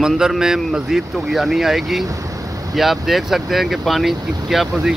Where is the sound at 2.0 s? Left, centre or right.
Right.